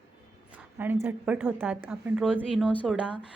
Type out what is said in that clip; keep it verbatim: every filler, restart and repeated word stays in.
आणि झटपट होतात. आपण रोज इनो सोडा.